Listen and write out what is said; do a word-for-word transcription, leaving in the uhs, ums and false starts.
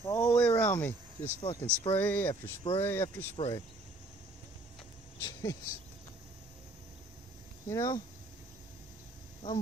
All the way around me. Just fucking spray after spray after spray. Jeez. You know?